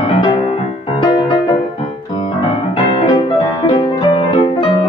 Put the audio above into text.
(no speech)